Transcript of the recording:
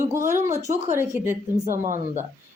Duygularımla çok hareket ettim zamanında.